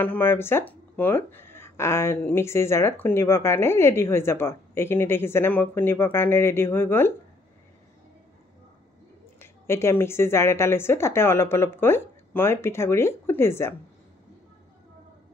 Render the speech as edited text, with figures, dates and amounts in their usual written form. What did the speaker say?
সময়ৰ পিছত মোৰ মিক্সিৰ জাৰত খুন্দিবৰ কাৰণে ৰেডি হৈ যাব। এইখিনি দেখিছেনে, মই খুন্দিবৰ কাৰণে ৰেডি হৈ গ'ল। এতিয়া মিক্সিৰ জাৰ এটা লৈছোঁ, তাতে অলপ অলপকৈ মই পিঠাগুড়ি খুন্দি যাম।